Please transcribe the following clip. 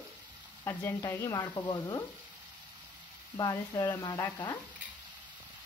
ಅರ್ಜೆಂಟಾಗಿ ಮಾಡ್ಕೋಬೋದು, ಭಾರಿ ಸರಳ ಮಾಡಾಕ.